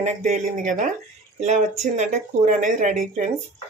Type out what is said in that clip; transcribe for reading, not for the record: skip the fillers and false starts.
వెనక్కి తేలింది కదా, ఇలా వచ్చిందంటే కూర అనేది రెడీ ఫ్రెండ్స్.